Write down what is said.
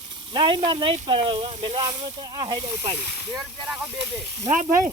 નહીં, મારે નહીં પર મેલો આવવો તો આ હેડ ઉપાડી. 2 રૂપિયા રાખો, બે બે. ના ભાઈ.